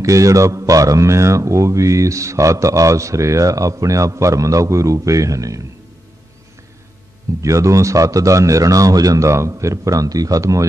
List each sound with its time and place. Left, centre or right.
0.0 s speech: right
7.4 s a man's voice: right